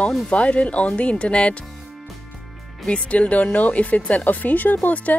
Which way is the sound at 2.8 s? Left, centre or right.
Left.